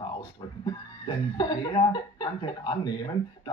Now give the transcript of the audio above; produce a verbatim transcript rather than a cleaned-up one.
Ausdrücken. Denn wer kann denn annehmen,